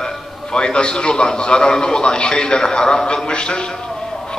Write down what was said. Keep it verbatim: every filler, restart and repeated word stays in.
Faydasız olan, zararlı olan şeyleri haram kılmıştır.